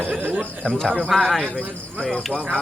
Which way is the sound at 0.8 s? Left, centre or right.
Centre.